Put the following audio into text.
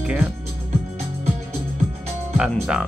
Again. And done.